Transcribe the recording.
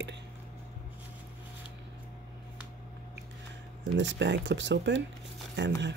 And this bag flips open and I